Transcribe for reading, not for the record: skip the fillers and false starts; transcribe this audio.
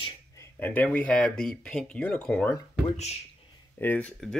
And then we have the pink unicorn, which is this.